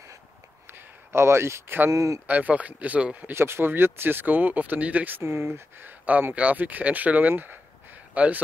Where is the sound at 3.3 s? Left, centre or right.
Right.